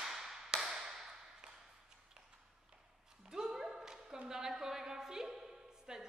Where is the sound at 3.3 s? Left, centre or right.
Centre.